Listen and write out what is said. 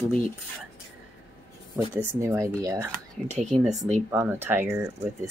Leap with this new idea. You're taking this leap on the tiger with this.